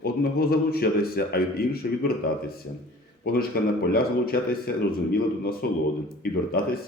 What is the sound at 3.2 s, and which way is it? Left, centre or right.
A man's voice, left.